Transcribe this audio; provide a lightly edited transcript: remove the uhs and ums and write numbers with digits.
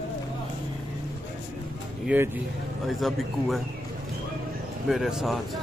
ये जी ऐसा बिक्कू है मेरे साथ।